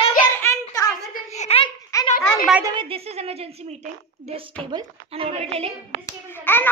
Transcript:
And task. And by the way, this is emergency meeting. This table. And what we're telling. And.